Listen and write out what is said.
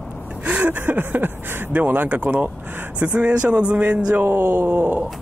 でもなんかこの説明書の図面上。